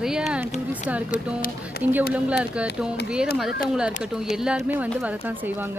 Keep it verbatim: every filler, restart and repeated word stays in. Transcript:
நிறைய டூரிஸ்ட்டாக இருக்கட்டும், இங்கே உள்ளவங்களா இருக்கட்டும், வேறு மதத்தவங்களா இருக்கட்டும், எல்லாருமே வந்து வரத்தான் செய்வாங்க.